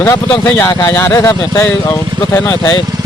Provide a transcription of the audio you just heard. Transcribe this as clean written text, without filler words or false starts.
ครับ บ่ต้องใส่ยาฆ่าหญ้าเด้อครับเนี่ย ใส่เอารถไถน้อยไถ